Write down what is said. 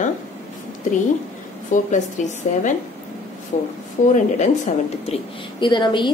3 4 plus 3 7 4 473. இதை நம்ம.